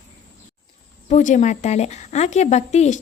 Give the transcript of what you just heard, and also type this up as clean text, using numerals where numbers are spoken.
ಪೂಜೆ ಮಾಡ್ತಾಳೆ. ಆಕೆಯ ಭಕ್ತಿ.